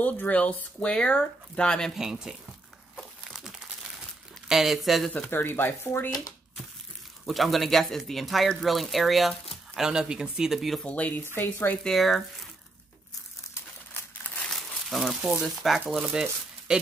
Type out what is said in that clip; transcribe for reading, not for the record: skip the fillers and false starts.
DualDril Square Diamond Painting. And it says it's a 30 by 40, which I'm going to guess is the entire drilling area. I don't know if you can see the beautiful lady's face right there. So I'm going to pull this back a little bit. It